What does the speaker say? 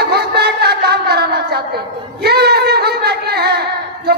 घुसपैठ का काम कराना चाहते हैं। ये वैसे घुसपैठिए हैं जो।